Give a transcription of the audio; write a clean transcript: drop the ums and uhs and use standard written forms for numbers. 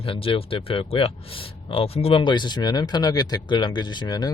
변재욱 대표였고요. 궁금한 거 있으시면 편하게 댓글 남겨주시면.